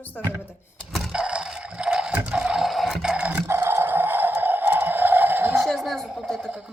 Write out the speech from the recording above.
Ось так зробити. І ще знизу тут є така.